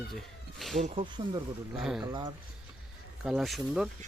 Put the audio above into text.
গরু খুব সুন্দর গরু, লাল কালার, কালার সুন্দর।